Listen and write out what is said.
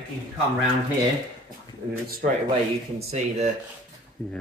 You can come round here and straight away you can see the.